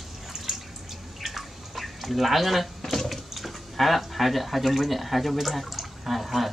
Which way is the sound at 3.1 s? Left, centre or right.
Centre.